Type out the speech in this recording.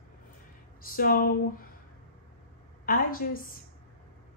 So I just